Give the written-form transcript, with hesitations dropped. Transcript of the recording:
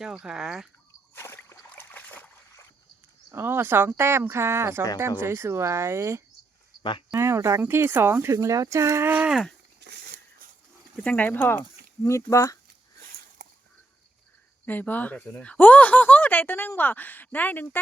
จ้าค่ะ อ๋อสองแต้มค่ะ สองแต้ม สองแต้ม ครับผม สวย ไป ๆอ้าวหลังที่สองถึงแล้วจ้าเป็นจังไหนพ่อมิดบ่ได้บ่ ได้ตัวหนึง โอ้โหได้ตัวหนึงบ่ได้หนึ่งแต้ม